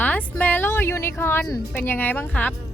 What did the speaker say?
มาร์ชเมลโล่ยูนิคอร์นเป็นยังไงบ้างครับ?